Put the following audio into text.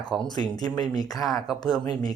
ของสิ่งที่ไม่มีค่าก็เพิ่มให้มี